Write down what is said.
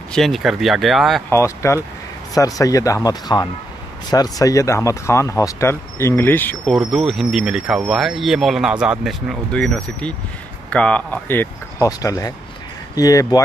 Change कर दिया गया है। Hostel Sir Syed Ahmad Khan, Sir Syed Ahmad Khan hostel, English, Urdu, Hindi में लिखा हुआ है। ये मौलाना आज़ाद नेशनल उर्दू यूनिवर्सिटी का एक हॉस्टल है। ये बॉय।